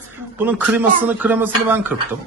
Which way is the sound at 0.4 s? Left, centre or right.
Centre.